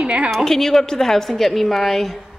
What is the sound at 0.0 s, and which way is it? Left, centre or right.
Speech, right.